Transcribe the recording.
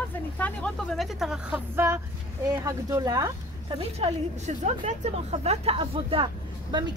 וניתן לראות פה באמת את הרחבה הגדולה, תמיד שזאת בעצם רחבת העבודה.